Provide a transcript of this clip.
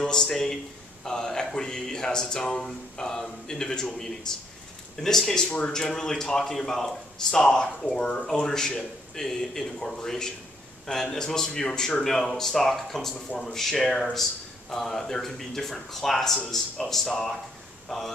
Estate, equity has its own individual meanings. In this case, we're generally talking about stock or ownership in a corporation. And as most of you, I'm sure, know, stock comes in the form of shares. There can be different classes of stock.